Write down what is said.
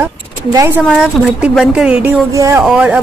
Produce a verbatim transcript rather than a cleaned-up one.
Guys हमारा भट्टी बनकर ready हो गया है और अब।